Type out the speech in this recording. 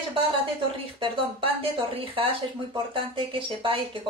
Barras de torrijas, perdón, pan de torrijas. Es muy importante que sepáis que